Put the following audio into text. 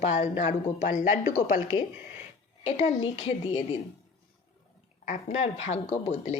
নাড়ুগোপাল, লাড্ডু গোপালকে এটা লিখে দিয়ে দিন, আপনার ভাগ্য বদলে।